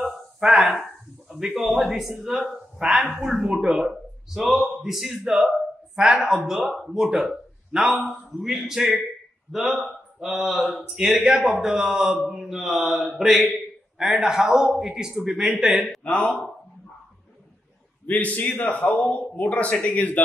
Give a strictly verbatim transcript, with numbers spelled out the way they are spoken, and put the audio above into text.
Fan, because this is a fan cooled motor. So this is the fan of the motor. Now we will check the uh, air gap of the uh, brake and how it is to be maintained. Now we'll see the how motor setting is done.